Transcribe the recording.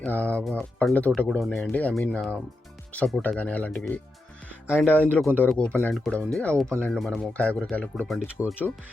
పండ్ల తోట కూడా ఉన్నాయండి. I mean సపోటా కానీ అలాంటివి. అండ్ ఇందులో కొంతవరకు ఓపెన్ ల్యాండ్ కూడా ఉంది. ఆ ఓపెన్ ల్యాండ్లో మనము కాయగూరగాయలు కూడా పండించుకోవచ్చు.